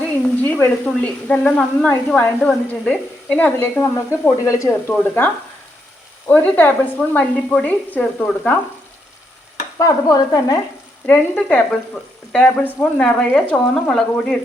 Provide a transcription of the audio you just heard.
ഇഞ്ചി, വെളുത്തുള്ളി ഇതെല്ലാം നന്നായിട്ട് വഴണ്ട് വന്നിട്ടുണ്ട്. ഇനി അതിലേക്ക് നമ്മൾക്ക് പൊടികൾ ചേർത്ത് കൊടുക്കാം. 1 ടേബിൾ സ്പൂൺ മല്ലിപ്പൊടി ചേർത്ത് കൊടുക്കാം. അപ്പോൾ അതുപോലെ തന്നെ 2 ടേബിൾ സ്പൂൺ നിറയെ ചുവന്ന മുളക് പൊടി.